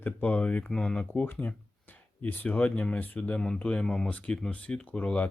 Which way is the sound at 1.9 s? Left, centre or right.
Left.